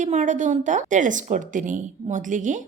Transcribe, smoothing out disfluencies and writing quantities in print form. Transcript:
ಮಾಡೋದು ಅಂತ ತಿಳಿಸ್ಕೊಡ್ತೀನಿ. ಮೊದಲಿಗೆ